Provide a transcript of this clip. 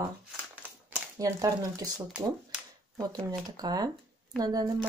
Янтарную кислоту. Вот у меня такая на данный момент.